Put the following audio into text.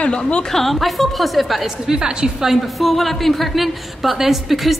A lot more calm. I feel positive about this because we've actually flown before while I've been pregnant, but because